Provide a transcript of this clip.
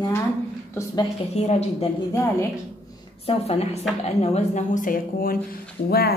2 تصبح كثيرة جدا، لذلك سوف نحسب أن وزنه سيكون.